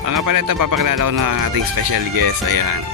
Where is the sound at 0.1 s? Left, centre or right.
Right.